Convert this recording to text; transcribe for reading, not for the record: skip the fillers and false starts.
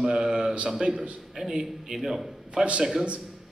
some papers. And he, in 5 seconds,